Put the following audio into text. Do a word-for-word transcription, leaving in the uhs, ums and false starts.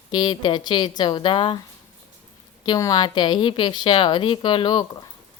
की त्याचे चौदा किंवा त्याहीपेक्षा अधिक लोक.